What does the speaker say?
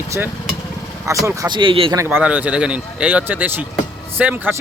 দিচ্ছে। আসল খাসি এই যে এখানে বাঁধা রয়েছে, দেখে নিন। এই হচ্ছে দেশি, সেম খাসি।